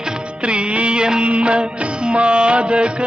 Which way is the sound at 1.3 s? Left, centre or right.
Right.